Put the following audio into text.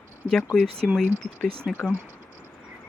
Дякую всім моїм підписникам.